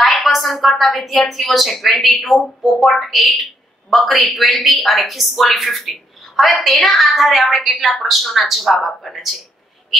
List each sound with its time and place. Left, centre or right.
0.0 s speech: centre